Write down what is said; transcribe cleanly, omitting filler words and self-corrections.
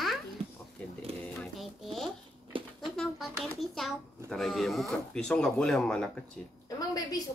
Oke deh. Oke deh. Aku mau pakai pisau. Ntar lagi yang buka. Pisau nggak boleh sama anak kecil. Emang baby suka.